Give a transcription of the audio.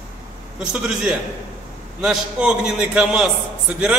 Ну что, друзья, наш огненный КамАЗ собирается.